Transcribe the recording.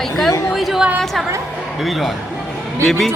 કયું મૂવી જોવા આવ્યા છે આપણે? Baby John. Baby.